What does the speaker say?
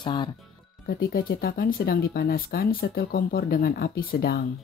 Ketika cetakan sedang dipanaskan, setel kompor dengan api sedang.